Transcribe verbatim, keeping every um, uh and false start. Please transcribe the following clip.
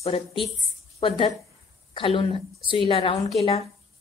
परत तीच पद्धत, खालून सुईला राऊंड केला.